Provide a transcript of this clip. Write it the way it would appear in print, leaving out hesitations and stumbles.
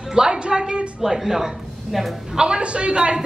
Life jackets, like no, never. I want to show you guys.